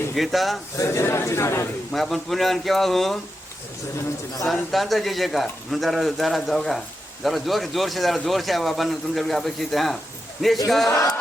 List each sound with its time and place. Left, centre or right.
0.1 s speech: centre
0.8 s speech: left
1.9 s speech: centre
4.7 s speech: centre
10.8 s a sound: left